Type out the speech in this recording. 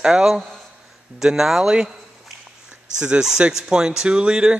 L Denali. This is a 6.2 liter.